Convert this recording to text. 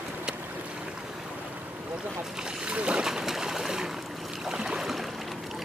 我这还。